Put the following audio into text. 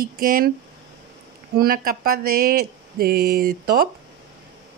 Apliquen una capa de top.